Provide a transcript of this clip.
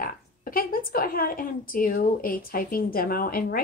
Okay, let's go ahead and do a typing demo. And right